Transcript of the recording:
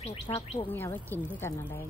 ปลูกผักปลูกหญ้าไว้กินคือกันนั่นแหละ